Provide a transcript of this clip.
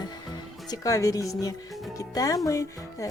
Цікаві різні такі теми.